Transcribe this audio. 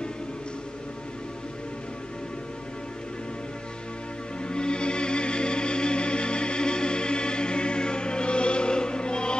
(no speech)